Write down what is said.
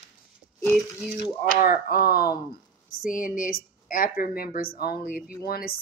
If you are seeing this after members only, if you want to